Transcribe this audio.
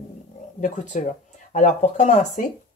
de couture. Alors, pour commencer,